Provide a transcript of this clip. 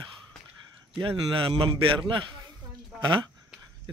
Yan, Ma'am Berna. Ha?